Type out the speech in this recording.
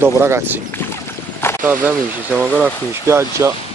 Dopo ragazzi. Salve amici, siamo ancora qui in spiaggia.